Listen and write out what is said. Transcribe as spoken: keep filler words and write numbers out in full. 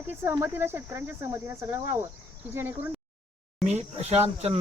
की सहमतीनं, शेतकऱ्यांच्या सहमतीनं सगळं व्हावं की जेणेकरून. मी प्रशांत चंद.